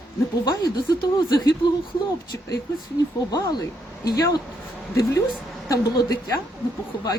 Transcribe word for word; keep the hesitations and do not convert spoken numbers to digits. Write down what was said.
Не буває до того загиблого хлопчика, якого сьогодні ховали. І я от дивлюсь, там було дитя на похованні.